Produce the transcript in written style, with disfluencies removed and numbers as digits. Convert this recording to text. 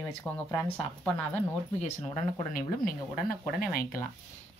வச்சுக்கோங்க ஃப்ரெண்ட்ஸ். அப்போனா தான் நோட்டிஃபிகேஷன் உடனுக்குடனே விழும், நீங்கள் உடனுக்குடனே வாங்கிக்கலாம்.